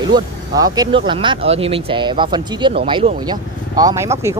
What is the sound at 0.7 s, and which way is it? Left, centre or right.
Speech, centre.